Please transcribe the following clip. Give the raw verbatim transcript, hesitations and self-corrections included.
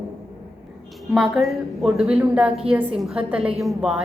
മകൾ ഒടുവിലുണ്ടാക്കിയ സിംഹത്തലയും.